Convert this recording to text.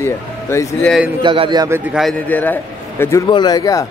है, तो इसलिए इनका गाड़ी यहाँ पे दिखाई नहीं दे रहा है। ये झूठ बोल रहा है क्या?